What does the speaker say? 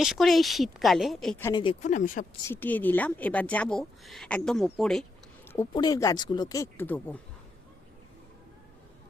বিশেষ করে এই শীতকালে। এখানে দেখুন আমি সব ছিটিয়ে দিলাম। এবার যাব একদম ওপরে, ওপরের গাছগুলোকে একটু দেবো।